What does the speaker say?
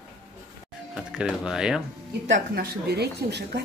Открываем. Итак, наши бюреки уже готовы.